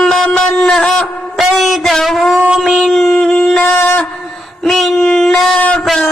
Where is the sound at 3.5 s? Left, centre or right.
Left.